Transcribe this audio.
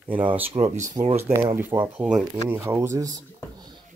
And scrub these floors down before I pull in any hoses.